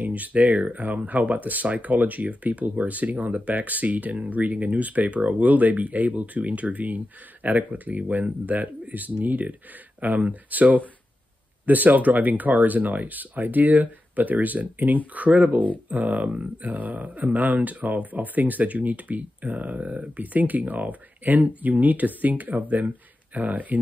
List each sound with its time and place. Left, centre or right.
0.0 s speech: right